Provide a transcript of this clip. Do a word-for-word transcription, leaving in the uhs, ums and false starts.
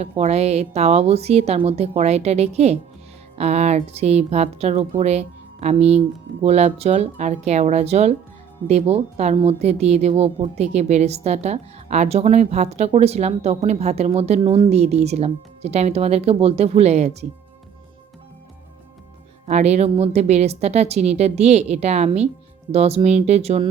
কড়াইয়ে তাওয়া বসিয়ে তার মধ্যে কড়াইটা রেখে আর সেই ভাতটার ওপরে আমি গোলাপ জল আর কেওড়া জল দেব, তার মধ্যে দিয়ে দেবো ওপর থেকে বেরেস্তাটা। আর যখন আমি ভাতটা করেছিলাম তখনই ভাতের মধ্যে নুন দিয়ে দিয়েছিলাম, যেটা আমি তোমাদেরকে বলতে ভুলে গেছি। আর এর মধ্যে বেরেস্তাটা চিনিটা দিয়ে এটা আমি দশ মিনিটের জন্য।